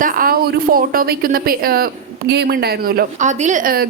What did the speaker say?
ആ ഒരു ഫോട്ടോ വയ്ക്കുന്ന ഗെയിം ഉണ്ടായിരുന്നല്ലോ, അതിൽ.